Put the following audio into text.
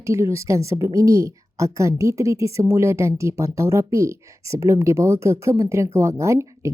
Diluluskan sebelum ini akan diteliti semula dan dipantau rapi sebelum dibawa ke Kementerian Kewangan.